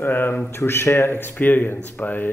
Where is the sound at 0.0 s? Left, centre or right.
Left.